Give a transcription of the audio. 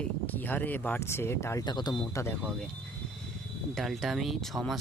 কী হারে বাড়ছে, ডালটা কত মোটা দেখো আগে। ডালটা আমি 6 মাস।